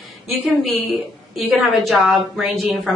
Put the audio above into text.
You can have a job ranging from